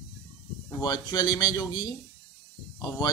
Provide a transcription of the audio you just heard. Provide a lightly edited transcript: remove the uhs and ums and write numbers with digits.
Virtual image होगी और।